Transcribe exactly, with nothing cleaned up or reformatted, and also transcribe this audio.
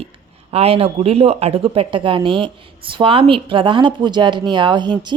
ఆయన గుడిలో అడుగు పెట్టగానే స్వామి ప్రధాన పూజారిని ఆవహించి.